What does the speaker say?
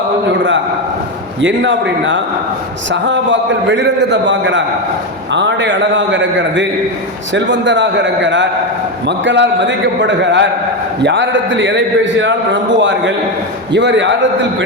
சொல்றாங்க. என்ன அப்படின்னா, சஹாபாக்கள் வெளிரங்கத்தை பார்க்கிறாங்க. ஆடை அழகாக இருக்கிறது, செல்வந்தராக இருக்கிறார், மக்களால் மதிக்கப்படுகிறார், யாரிடத்தில் எதை பேசினாலும் நம்புவார்கள், இவர் யாரிடத்தில்.